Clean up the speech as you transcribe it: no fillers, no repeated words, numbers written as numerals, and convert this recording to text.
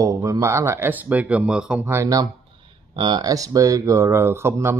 Với mã là SBGM025, SBGR055.